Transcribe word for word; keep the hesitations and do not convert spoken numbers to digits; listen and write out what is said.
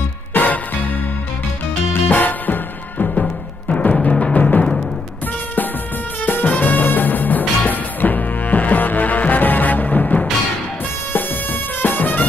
(no speech)